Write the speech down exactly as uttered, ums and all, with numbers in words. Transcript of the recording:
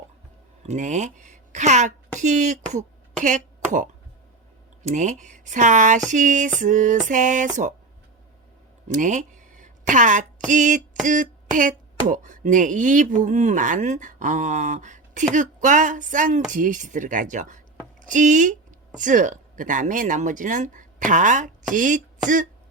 네, 카키, 쿠케, 코. 네, 사시스세소. 네, 타찌, 쯔, 테, 토. 네, 이 부분만 어, 티귿과 쌍지읒이 들어가죠. 찌, 쯔. 그 다음에 나머지는 타, 찌, 쯔,